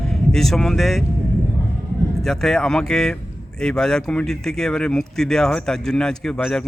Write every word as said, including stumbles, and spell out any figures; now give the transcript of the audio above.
এই সম্বন্ধে যাতে আমাকে এই বাজার কমিটির থেকে এবারে মুক্তি দেওয়া হয়, তার জন্য আজকে বাজার।